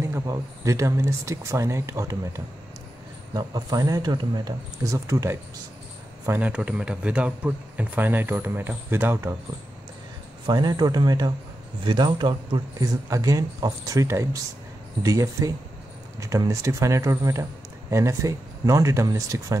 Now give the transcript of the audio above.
About deterministic finite automata. Now, a finite automata is of two types: finite automata with output and finite automata without output. Finite automata without output is again of three types: DFA, deterministic finite automata, NFA, non-deterministic finite.